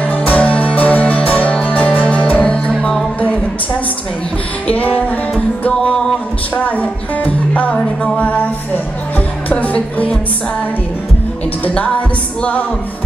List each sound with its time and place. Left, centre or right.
0.1 s music: left
2.8 s music: centre
4.6 s music: left
6.5 s music: left